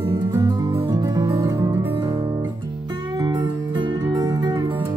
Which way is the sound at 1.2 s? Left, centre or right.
Centre.